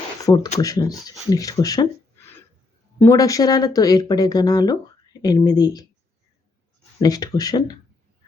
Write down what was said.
Fourth question. Next question, మూడక్షరాలతో ఏర్పడే గణాలు 8. Next question.